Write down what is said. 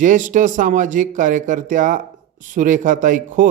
ज्येष्ठ सामाजिक कार्यकर्त्या सुरेखाताई खोत.